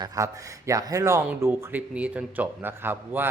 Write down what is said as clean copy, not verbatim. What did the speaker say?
นะครับ อยากให้ลองดูคลิปนี้จนจบนะครับว่า